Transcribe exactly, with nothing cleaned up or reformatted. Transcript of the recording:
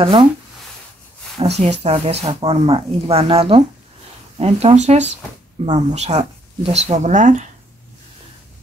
Así está de esa forma hilvanado. Entonces vamos a desdoblar.